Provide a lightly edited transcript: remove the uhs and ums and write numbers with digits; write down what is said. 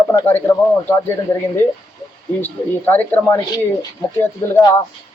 కార్యక్రమం స్టార్ట్ చేయడం జరిగింది. ఈ కార్యక్రమానికి ముఖ్య అతిథులుగా